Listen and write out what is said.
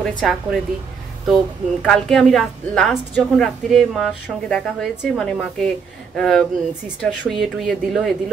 করে চা করে দিই। তো কালকে আমি লাস্ট যখন রাত্রিরে মার সঙ্গে দেখা হয়েছে, মানে মাকে সিস্টার শুইয়ে টুইয়ে দিল, এ দিল।